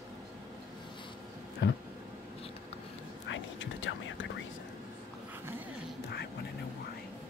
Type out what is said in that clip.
Huh? I need you to tell me a good reason. I want to know why.